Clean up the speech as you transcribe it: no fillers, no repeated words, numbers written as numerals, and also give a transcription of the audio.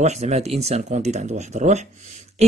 زعما هاد الإنسان Candide عنده واحد الروح.